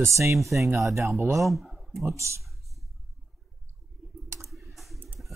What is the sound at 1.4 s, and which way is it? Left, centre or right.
Speech, centre.